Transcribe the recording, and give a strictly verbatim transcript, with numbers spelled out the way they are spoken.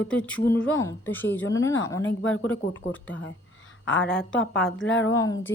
তো চুন রং, তো সেই জন্য না অনেকবার করে কোট করতে হয়। আর এত পাতলা রং যে।